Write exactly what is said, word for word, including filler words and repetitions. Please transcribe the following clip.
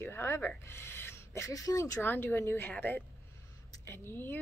However, if you're feeling drawn to a new habit and you